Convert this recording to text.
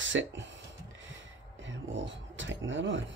Sit, and we'll tighten that on.